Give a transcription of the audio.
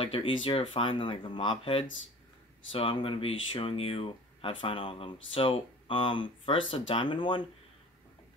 Like, they're easier to find than like the mob heads. So I'm going to be showing you how to find all of them. So first the diamond one.